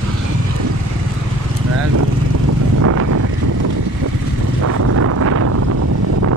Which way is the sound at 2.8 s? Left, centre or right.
Right.